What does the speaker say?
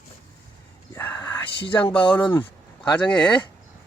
야, 시장 봐오는 과정에.